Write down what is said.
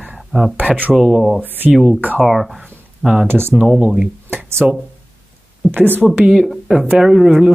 petrol or fuel car just normally. So this would be a very